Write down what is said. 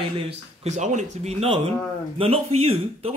He lives, because I want it to be known. No, not for you. Don't.